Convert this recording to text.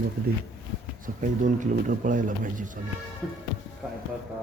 कधी सकाळी 2 किलोमीटर पळायला पाहिजे चालू. काय.